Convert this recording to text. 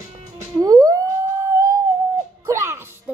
Woo! Crash.